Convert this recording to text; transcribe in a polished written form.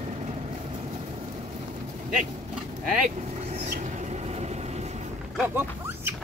Hey! Hey! Go, go!